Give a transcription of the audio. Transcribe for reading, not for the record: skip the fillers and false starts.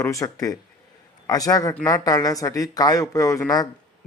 शकते. अशा घटना टाळण्यासाठी काय उपाययोजना?